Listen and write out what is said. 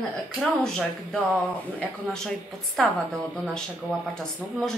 Krążek jako nasza podstawa do naszego łapacza snów. Może.